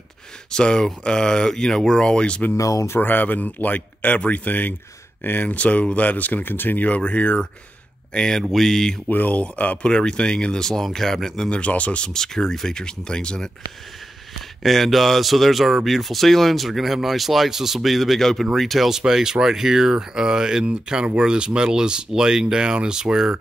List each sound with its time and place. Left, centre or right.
0.5 s speech: centre
3.0 s speech: left
5.6 s speech: left
6.4 s speech: left
6.8 s speech: left
8.1 s speech: centre
9.1 s speech: left
9.4 s speech: left
10.7 s speech: centre
11.5 s speech: left
12.1 s speech: centre
14.6 s speech: centre
18.9 s speech: centre